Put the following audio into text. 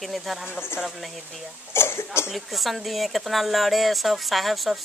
लेकिन इधर हम लोग तरफ नहीं दिया। एप्लीकेशन दिए, कितना लड़े सब साहब सब।